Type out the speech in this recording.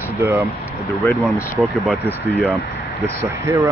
The red one we spoke about is the Sahara.